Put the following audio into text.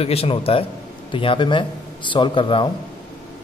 होता है। तो यहाँ पे मैं सॉल्व कर रहा हूँ।